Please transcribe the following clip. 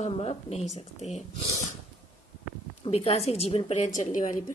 हम माप नहीं सकते हैं। विकास एक जीवन पर्यंत चलने वाली।